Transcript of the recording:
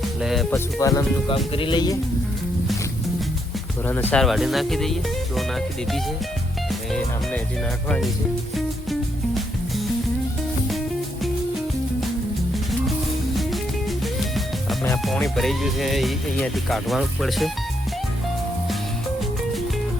એટલે પશુપાલનનું કામ કરી લઈએ. ઢોરાને સાર વાઢી નાખી દઈએ. જો નાખી દીધી છે, હવે આમને હજી નાખવાની છે. આપણે આ પાણી ભરાઈ ગયું છે, એ અહીંયાથી કાઢવાનું પડશે.